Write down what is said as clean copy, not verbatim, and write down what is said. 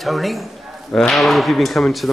Tony. How long have you been coming to the